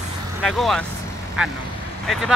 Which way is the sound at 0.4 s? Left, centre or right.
Centre.